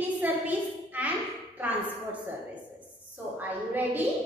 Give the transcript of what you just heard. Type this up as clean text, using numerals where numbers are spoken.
Service and transport services. So are you ready?